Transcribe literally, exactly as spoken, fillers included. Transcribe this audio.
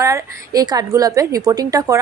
এই কাঠগোলাপের রিপোর্টিংটা করা।